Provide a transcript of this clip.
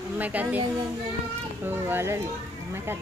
Mai kade. Oh, ala lu. Mai kade.